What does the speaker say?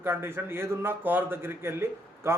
Condition ఏదున్నా car దగ్గరికి వెళ్ళి.